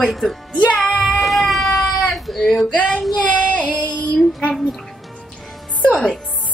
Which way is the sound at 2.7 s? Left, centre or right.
Left.